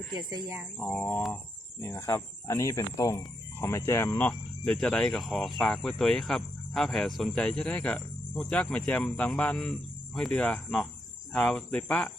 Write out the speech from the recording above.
เกียรติสยาม อ๋อ นี่นะครับ อันนี้เป๋นโต้งของแม่แจ่มเนาะ เดี๋ยวจะใดก็ขอฝากไว้ตวยครับ ถ้าใผสนใจ๋จะใดก็ฮู้จักแม่แจ่มตางบ้านห้วยเดื่อเนาะ ถ้าได้ปะ